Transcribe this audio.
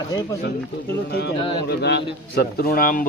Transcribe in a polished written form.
શત્રુણામ.